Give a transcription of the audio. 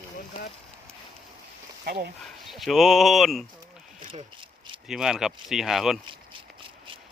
ครับผม ชน ทีมงานครับสี่หาคน